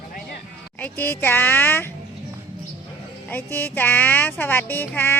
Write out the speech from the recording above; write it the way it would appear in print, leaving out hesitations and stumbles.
ไอจีจ๋า ไอจีจ๋าสวัสดีค่ะ